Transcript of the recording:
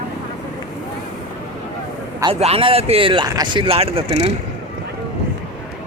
आज जाणार ते अशी लाट जाते ना.